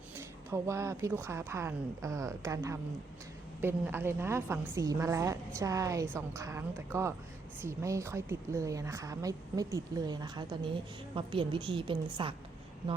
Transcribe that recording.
เพราะว่าพี่ลูกค้าผ่านการทำ เป็นอะไรนะฝังสีมาแล้วใช่สองครั้ง แต่ก็สีไม่ค่อยติดเลยนะคะ ไม่ติดเลยนะคะ ตอนนี้มาเปลี่ยนวิธีเป็นสักเนาะ